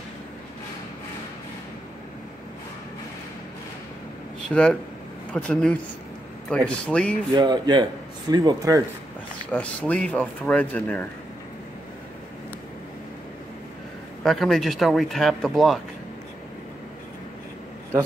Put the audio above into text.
So that puts a new, like a sleeve? Yeah, sleeve of threads. A sleeve of threads in there. How come they just don't retap the block?